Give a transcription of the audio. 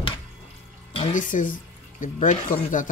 And this is the breadcrumbs that